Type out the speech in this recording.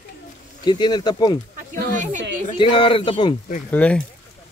¿Quién tiene el tapón? ¿Quién agarra el tapón? Le.